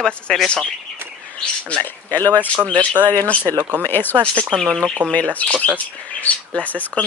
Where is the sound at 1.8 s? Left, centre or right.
Left.